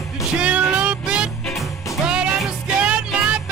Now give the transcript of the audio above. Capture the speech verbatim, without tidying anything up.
You cheat a little bit, but I'm scared my.